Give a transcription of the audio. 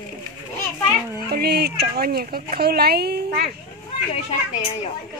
Ua li tsov nyiam khawb khawb lawm.